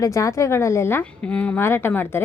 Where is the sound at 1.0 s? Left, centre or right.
Left.